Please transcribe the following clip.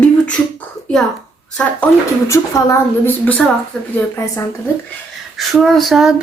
1.30 ya saat 12.30 falandı. Biz bu sabah da video prezentladık. Şu an saat